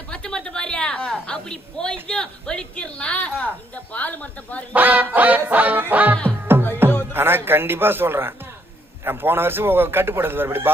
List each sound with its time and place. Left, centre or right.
0.1 s a woman's voice: centre
4.7 s music: right
6.4 s music: right
7.1 s a man's voice: right